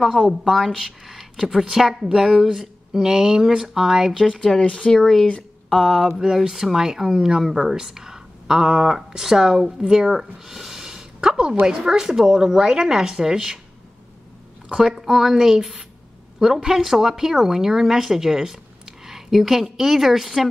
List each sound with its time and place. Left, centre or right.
0.4 s a woman's voice: centre
2.0 s speech: centre
4.4 s speech: centre
4.6 s speech: left
4.9 s speech: centre
5.7 s speech: centre
14.7 s a woman's voice: centre